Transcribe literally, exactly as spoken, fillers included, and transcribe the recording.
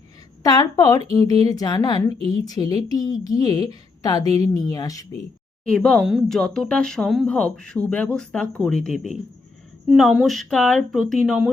তারপর এঁদের জানান এই ছেলেটি গিয়ে তাদের নিয়ে আসবে এবং যতটা সম্ভব সুব্যবস্থা করে দেবে। নমস্কার প্রতি নমস্কার।